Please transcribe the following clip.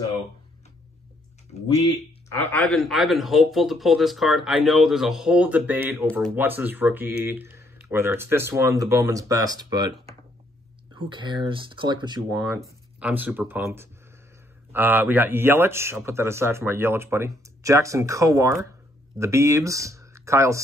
So I've been hopeful to pull this card. I know there's a whole debate over what's his rookie, whether it's this one, the Bowman's best, but who cares? Collect what you want. I'm super pumped. We got Yelich. I'll put that aside for my Yelich buddy. Jackson Kowar, the Beebs, Kyle.